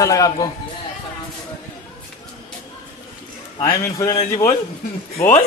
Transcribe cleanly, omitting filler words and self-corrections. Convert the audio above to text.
लगा आपको? I am in full energy. बोल बोल।